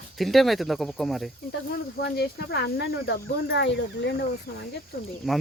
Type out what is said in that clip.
తింటే ఏమవుతుంది ఒక బుక్క మరి? ఇంతకుముందు ఫోన్ చేసినప్పుడు అన్న నువ్వు డబ్బును రా, ఈడు వడ్లు పోస్తున్నావు అని చెప్తుంది.